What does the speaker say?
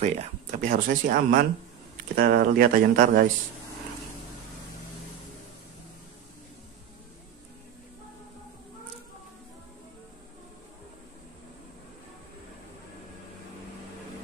Ya. Tapi harusnya sih aman. Kita lihat aja ntar guys.